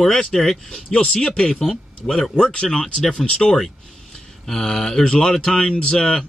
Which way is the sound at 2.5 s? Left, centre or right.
Centre.